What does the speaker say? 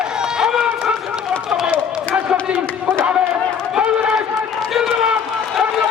আমার সংক্ষিপ্ত বক্তব্য শেষ করছি। বাংলাদেশ জিন্দাবাদ।